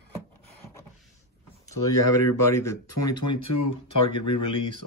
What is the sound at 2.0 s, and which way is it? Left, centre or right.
Speech, left.